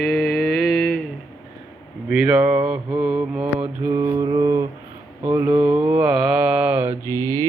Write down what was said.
বিরহ মধুর হলো আজি।